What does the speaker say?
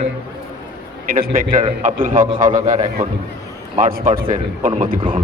Inspector Abdul হক হাওলাদার এখন March পাস্টের অনুমতি গ্রহণ।